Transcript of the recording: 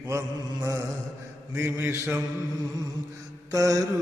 വന്ന നിമിഷം. തരു.